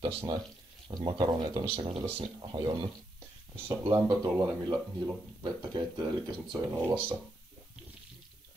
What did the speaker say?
Tässä näin. Noita makaroneja tuonne sekaisin tässä niin hajonnut. Tässä on lämpö tuollainen, millä niillä on vettä keittelee, eli nyt se on jo nollassa.